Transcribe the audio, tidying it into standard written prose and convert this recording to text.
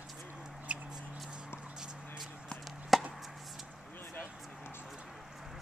They were doing a podcast, and they were just like, Willie Nelson is in the Moji.